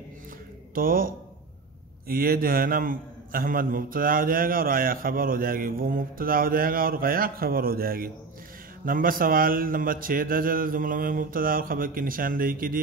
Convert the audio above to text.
तो ये जो है ना अहमद मुब्तदा हो जाएगा और आया खबर हो जाएगी, वो मुब्तदा हो जाएगा और गया खबर हो जाएगी। नंबर सवाल नंबर 6, दर्ज जुमलों में मुब्तदा और ख़बर की निशानदेही कीजिए।